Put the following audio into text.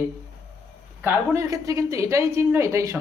কার্বনের ক্ষেত্রে কিন্তু এটাই চিহ্ন, এটাই।